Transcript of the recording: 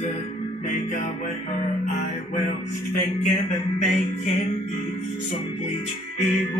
Make out with her, I will spank him and make him eat some bleach. He